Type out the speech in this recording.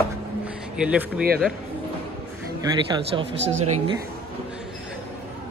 ये लिफ्ट भी है इधर, ये मेरे ख्याल से ऑफिसेज रहेंगे।